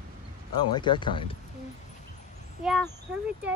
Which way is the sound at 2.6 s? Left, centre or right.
Centre.